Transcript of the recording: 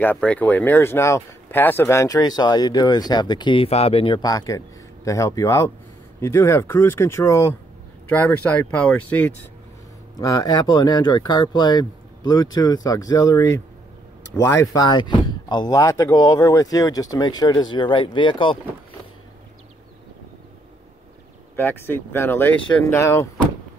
Got breakaway mirrors now, passive entry, so all you do is have the key fob in your pocket to help you out. You do have cruise control, driver's side power seats, Apple and Android CarPlay, Bluetooth, auxiliary, Wi-Fi. A lot to go over with you just to make sure this is your right vehicle. Back seat ventilation now.